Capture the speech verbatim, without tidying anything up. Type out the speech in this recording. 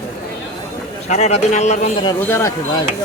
সারাটা দিন আল্লাহর বান্দারা রোজা রাখে ভাই।